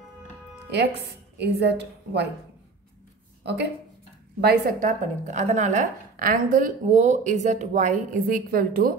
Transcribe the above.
XZY. Okay, bisector பண்ணியிருக்கு. அதனால் angle OZY is equal to